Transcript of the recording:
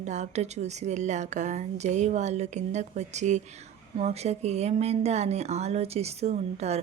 Doctor చూసి వెళ్ళాక జై వాళ్ళు కిందకు వచ్చి మోక్షకి ఏమైందా అని ఆలోచిస్తూ ఉంటారు.